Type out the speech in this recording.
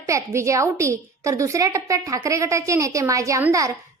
टप्प्यात विजय औटी तर दुसऱ्या टप्प्यात ठाकरे गटाचे नेते माजी आमदार.